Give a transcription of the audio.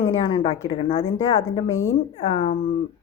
എങ്ങനെയാണ് ഉണ്ടാക്കിയെടുക്കുന്നത്, അതിന്റെ മെയിൻ.